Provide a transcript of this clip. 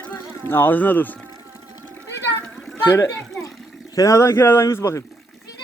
Ağzına dursun. Şöyle kenardan kenardan yüz bakayım.